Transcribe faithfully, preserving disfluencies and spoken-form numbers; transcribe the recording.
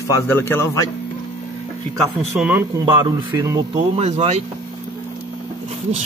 Fase dela que ela vai ficar funcionando com um barulho feio no motor, mas vai funcionar.